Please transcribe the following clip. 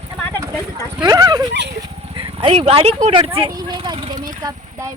ಅಯ್ಯೋ, ಅಡಿ ಕೂಡ. ಹೇಗಾಗಿದೆ ಮೇಕಪ್?